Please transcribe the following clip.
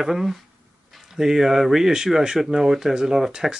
The reissue, I should note, there's a lot of text.